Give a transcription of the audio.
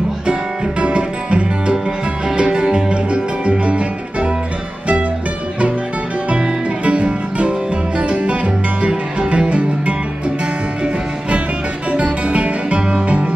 (no speech)